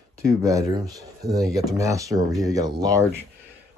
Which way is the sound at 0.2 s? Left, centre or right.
Centre.